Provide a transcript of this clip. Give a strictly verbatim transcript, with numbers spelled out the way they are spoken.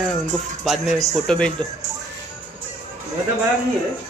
उनको बाद में फोटो भेज दो. ज़्यादा बड़ा नहीं है.